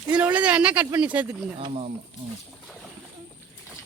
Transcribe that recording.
இதில் உள்ளதை வேணால் கட் பண்ணி சேர்த்துக்குங்க. ஆமாம் ஆமாம். ம்.